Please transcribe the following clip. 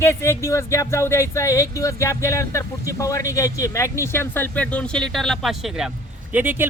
लगेच एक दिवस गॅप जाऊ द्यायचा आहे. एक दिवस गॅप गेल्यानंतर पुढची फवारणी घ्यायची. मॅग्नेशियम सल्फेट 200 लिटरला 500 ग्रॅम, ते देखील.